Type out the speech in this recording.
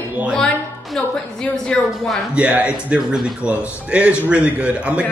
One. No, 0.001. Yeah, they're really close. It's really good. I'm going to